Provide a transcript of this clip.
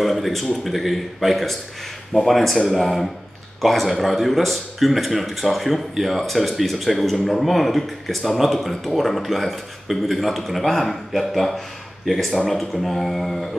Ole midagi suurt, midagi väikest. Ma panen selle 200 kraadi juures 10 minutiks ahju ja sellest piisab. Seega, kui see on normaalne tükk, kes tahab natukene tooremat lõhet, võib muidugi natukene vähem jätta ja kes tahab natukene